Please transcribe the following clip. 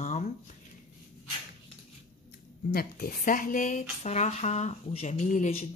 نبتة سهلة بصراحة وجميلة جدا.